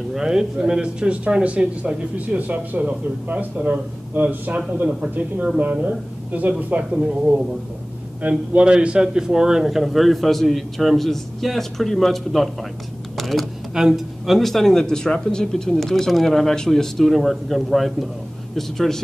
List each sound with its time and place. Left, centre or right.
0.1 s speech: centre; by 3.4 s right
3.5 s speech: centre
4.1 s speech: right
7.0 s a man's voice: centre
13.2 s computer keyboard: centre
13.7 s a man's voice: centre